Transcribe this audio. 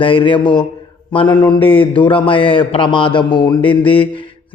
ధైర్యము మన నుండి దూరమయ్యే ప్రమాదము ఉండింది.